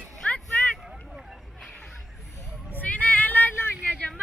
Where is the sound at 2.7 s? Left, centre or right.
Left.